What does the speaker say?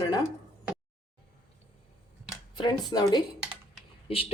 Friends ನೋಡಿ, ಇಷ್ಟು.